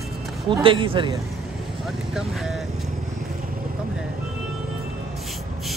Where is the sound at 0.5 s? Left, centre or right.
Right.